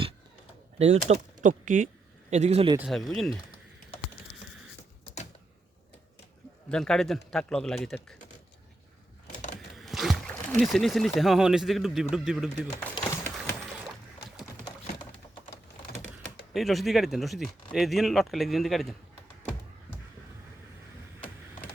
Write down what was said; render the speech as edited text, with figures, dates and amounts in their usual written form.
এটা কিন্তু টক্কি এদিকে চলে যেতে চাইবে, বুঝলেন? দেন কাড়ি দেন, থাক লগ লাগি থাক। নিচে নিচে নিচে, হ্যাঁ হ্যাঁ, নিচে দিকে ডুব দিব, ডুব দিব, ডুব দিব। এই রশিদি গাড়ি দেন, রশিদি এই দিন লটকা লেগে দিন, গাড়ি দেন।